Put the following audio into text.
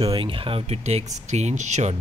Showing how to take screenshot.